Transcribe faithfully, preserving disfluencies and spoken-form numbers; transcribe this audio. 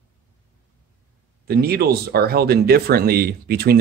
The needles are held indifferently between